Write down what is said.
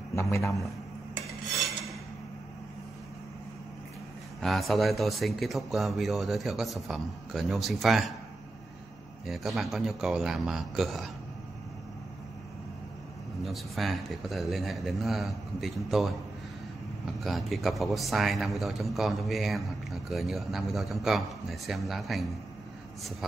50 năm rồi. Sau đây tôi xin kết thúc video giới thiệu các sản phẩm cửa nhôm Xingfa. Thì các bạn có nhu cầu làm cửa nhôm Xingfa thì có thể liên hệ đến công ty chúng tôi, hoặc truy cập vào website namvideo.com.vn hoặc là cửa nhựa namvideo.com để xem giá thành sản phẩm.